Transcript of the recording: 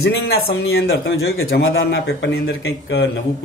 રિઝનિંગના સમની અંદર તમે જોયું કે જમાદારના પેપરની અંદર કંઈક નવું.